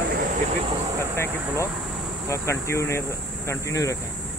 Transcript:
लेकिन फिर भी कोशिश करते हैं कि ब्लॉग थोड़ा कंटिन्यू रखें।